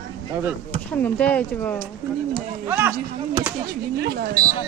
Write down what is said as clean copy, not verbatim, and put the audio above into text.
Shan ngamde chiva.